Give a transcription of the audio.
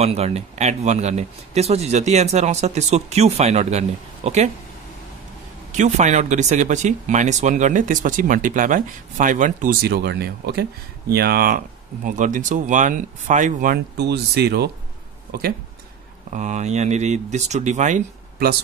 1 गर्ने, एड 1 गर्ने। त्यसपछि जति एन्सर आउँछ त्यसको cube find out गर्ने। Okay, cube find out गरिसकेपछि -1 गर्ने, त्यसपछि मल्टिप्लाई बाई 5120 गर्ने हो। ओके, यहाँ म गरिदिन्छु 15120। ओके, यहाँनिर this to divide plus.